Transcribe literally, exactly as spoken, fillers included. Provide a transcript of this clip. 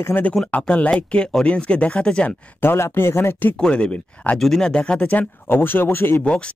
এখানে দেখুন আপনার লাইককে অডিয়েন্সকে দেখাতে চান তাহলে আপনি এখানে ঠিক করে দেবেন, আর যদি না দেখাতে চান অবশ্যই অবশ্যই এই বক্স।